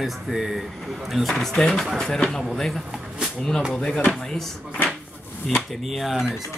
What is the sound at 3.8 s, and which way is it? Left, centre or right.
Speech, centre.